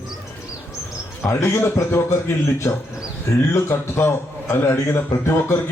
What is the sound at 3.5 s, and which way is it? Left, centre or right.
A man's voice, left.